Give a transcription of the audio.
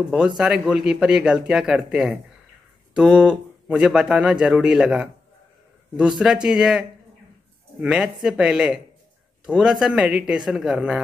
बहुत सारे गोलकीपर ये गलतियां करते हैं, तो मुझे बताना ज़रूरी लगा। दूसरा चीज़ है, मैच से पहले थोड़ा सा मेडिटेशन करना है।